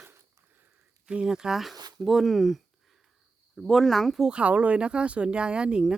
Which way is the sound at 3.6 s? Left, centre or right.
Centre.